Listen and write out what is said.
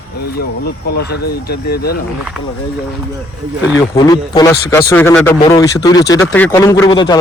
এই যে হলুদ পলাশের এইটা দিয়ে দেন, হলুদ পলাশ, এই যে এই যে এই যে এই যে হলুদ পলাশ গাছ, এখানে একটা বড় ইসে তৈরি হচ্ছে, এটার থেকে কলম করে বোধহয় চারা।